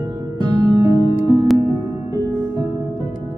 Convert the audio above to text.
(no speech)